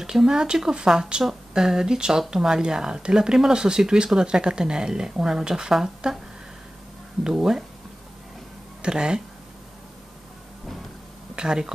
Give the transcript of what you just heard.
Cerchio magico faccio 18 maglie alte. La prima la sostituisco da 3 catenelle, una l'ho già fatta, 2, 3, carico.